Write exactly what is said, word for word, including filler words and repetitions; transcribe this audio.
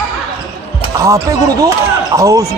아, 백으로도 아우.